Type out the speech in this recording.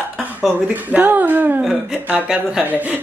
ഓ, ഇത് ആക്കാത്തതല്ലേ?